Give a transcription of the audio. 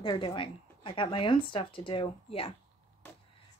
They're doing. I got my own stuff to do. Yeah.